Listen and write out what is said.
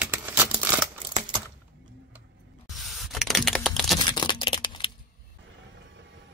(no speech)